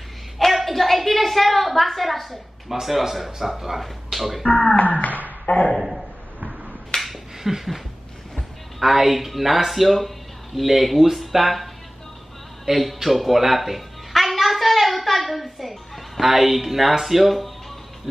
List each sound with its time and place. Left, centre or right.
0.5 s a woman's voice: centre
2.7 s speech: centre
4.5 s speech: left
5.8 s a man's voice: centre
6.9 s finger snapping: left
7.4 s speech: centre
12.6 s music: centre
15.4 s a woman's voice: centre